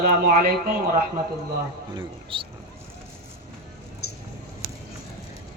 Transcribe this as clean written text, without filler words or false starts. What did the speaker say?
আসসালামু আলাইকুম ওয়া রাহমাতুল্লাহ। ওয়ালাইকুম আসসালাম।